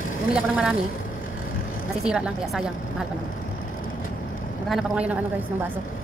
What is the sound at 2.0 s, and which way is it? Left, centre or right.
A woman's voice, centre.